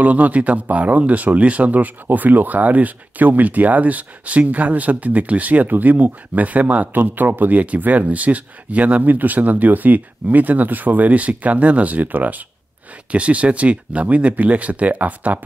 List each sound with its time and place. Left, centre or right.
0.0 s speech: right